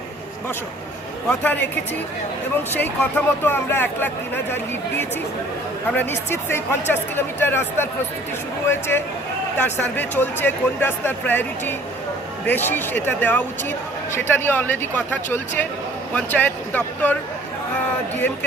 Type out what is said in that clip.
বসো, কথা রেখেছি এবং সেই কথা মতো আমরা 1,03,000 লিড দিয়েছি। আমরা নিশ্চিত সেই 50 কিলোমিটার রাস্তার প্রস্তুতি শুরু হয়েছে, তার সার্ভে চলছে, কোন রাস্তার প্রায়োরিটি বেশি সেটা দেওয়া উচিত, সেটা নিয়ে অলরেডি কথা চলছে। পঞ্চায়েত দপ্তর ডিএমকে।